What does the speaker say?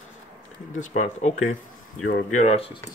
This part, okay, your garage is.